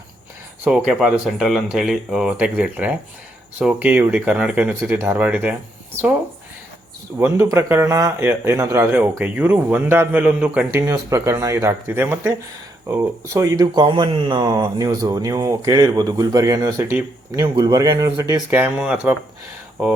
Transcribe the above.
So ಓಕೆಪ್ಪ, ಅದು central ಅಂಥೇಳಿ ತೆಗೆದಿಟ್ರೆ, so KUD, Karnataka university Dharwad ಇದೆ. ಸೊ ಒಂದು ಪ್ರಕರಣ ಏನಾದರೂ ಆದರೆ ಓಕೆ, ಇವರು ಒಂದಾದ್ಮೇಲೆ ಒಂದು ಕಂಟಿನ್ಯೂಸ್ ಪ್ರಕರಣ ಇದಾಗ್ತಿದೆ. ಮತ್ತು ಸೊ ಇದು ಕಾಮನ್ ನ್ಯೂಸು, ನೀವು ಕೇಳಿರ್ಬೋದು. ಗುಲ್ಬರ್ಗ ಯೂನಿವರ್ಸಿಟಿ, ನೀವು ಗುಲ್ಬರ್ಗ ಯೂನಿವರ್ಸಿಟಿ ಸ್ಕ್ಯಾಮ್ ಅಥವಾ.